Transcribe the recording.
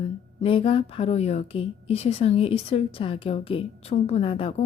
내가 바로 여기 이 세상에 있을 자격이 충분하다고.